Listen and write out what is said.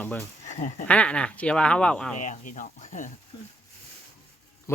เบิ่งหั่นน่ะนะเชื่อว่าเฮาเว้าเอา แก่พี่น้อง